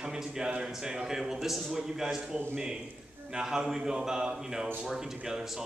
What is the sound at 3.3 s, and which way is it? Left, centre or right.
A man's voice, centre.